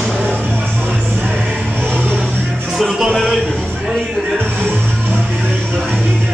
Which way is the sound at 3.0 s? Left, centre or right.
Centre.